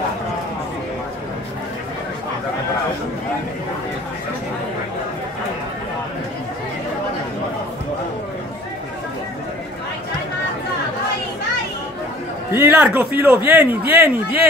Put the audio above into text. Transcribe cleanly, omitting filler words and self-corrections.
Vieni largo, Filo, vieni, vieni, vieni.